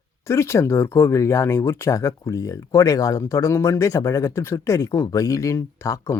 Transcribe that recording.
திருச்செந்தூர் கோவில் யானை உற்சாக குளியல். கோடைகாலம் தொடங்கும் முன்பே தமிழகத்தில் சுட்டெரிக்கும் வெயிலின் தாக்கம்.